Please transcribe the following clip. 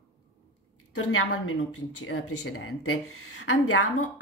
Torniamo al menu precedente. Andiamo.